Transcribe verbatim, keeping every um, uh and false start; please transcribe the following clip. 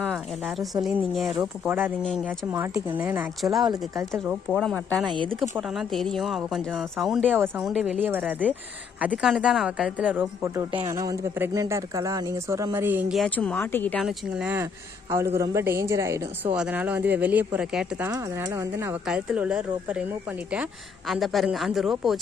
எல்லாரும் சொல்லியிருந்தீங்க ரோப்பு போடாதீங்க எங்கேயாச்சும் மாட்டிக்கணும்னு. நான் ஆக்சுவலாக அவளுக்கு கழுத்தில் ரோப் போட மாட்டேன். நான் எதுக்கு போட்டேன்னா தெரியும், அவள் கொஞ்சம் சவுண்டே அவள் சவுண்டே வெளியே வராது. அதுக்காண்டி தான் நான் அவள் கழுத்தில் ரோப்பு போட்டு விட்டேன். ஆனால் வந்து இப்போ ப்ரெக்னெண்ட்டாக இருக்காளா, நீங்கள் சொல்கிற மாதிரி எங்கேயாச்சும் மாட்டிக்கிட்டான்னு வச்சுங்களேன் அவளுக்கு ரொம்ப டேஞ்சர் ஆகிடும். ஸோ அதனால் வந்து வெளியே போகிற கேட்டு தான். அதனால் வந்து நான் அவள் கழுத்தில் உள்ள ரோப்பை ரிமூவ் பண்ணிட்டேன். அந்த பாருங்க, அந்த ரோப்பை வச்சு.